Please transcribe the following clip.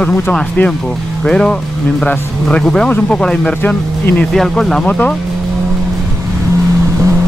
Mucho más tiempo, pero mientras recuperamos un poco la inversión inicial con la moto.